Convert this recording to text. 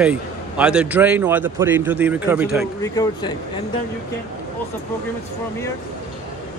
Okay, either drain or either put it into the recovery tank. Recovery tank. And then you can also program it from here.